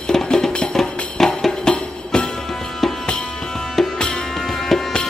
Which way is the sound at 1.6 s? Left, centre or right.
Left.